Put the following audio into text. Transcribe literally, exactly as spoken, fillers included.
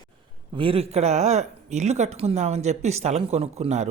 వీరు ఇక్కడ ఇల్లు కట్టుకుందామని చెప్పి స్థలం కొనుక్కున్నారు.